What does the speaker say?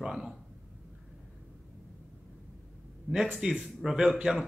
Next is Ravel Piano